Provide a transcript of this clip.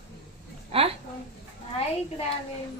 आ? आहे इकडे आले.